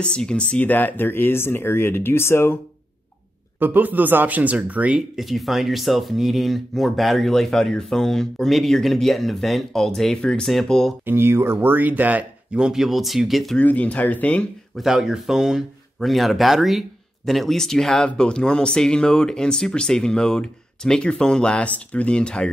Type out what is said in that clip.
You can see that there is an area to do so. But both of those options are great if you find yourself needing more battery life out of your phone, or maybe you're going to be at an event all day, for example, and you are worried that you won't be able to get through the entire thing without your phone running out of battery. Then at least you have both normal saving mode and super saving mode to make your phone last through the entire